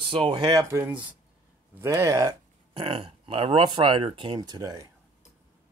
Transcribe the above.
So happens that my Roughrider came today.